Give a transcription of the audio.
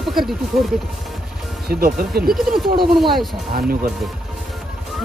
पकड़ दी तू, छोड़ दे तू। सीधो करके। ये कितना चौड़ो बनवाए सा। हाँ, न्यू कर दे।